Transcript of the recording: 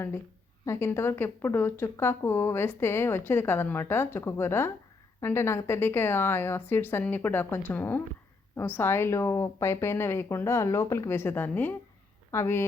అండి. నాకు ఇంతవరకు ఎప్పుడు చుక్కాకు వేస్తే వచ్చేది కాదనమాట చుక్కకూర. అంటే నాకు తెలియక ఆ సీడ్స్ అన్నీ కూడా కొంచెము సాయిల్ పై పైన వేయకుండా లోపలికి వేసేదాన్ని. అవి.